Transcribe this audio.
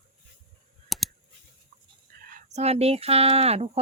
สวัสดีค่ะทุกคน